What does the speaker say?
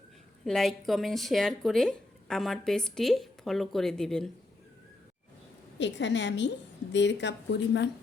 Like, comment, share করে আমার পেজটি ফলো করে দিবেন। এখানে আমি 1.5 কাপ পরিমাণ।